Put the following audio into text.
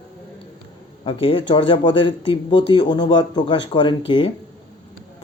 ওকে, চর্যাপদের তিব্বতী অনুবাদ প্রকাশ করেন কে?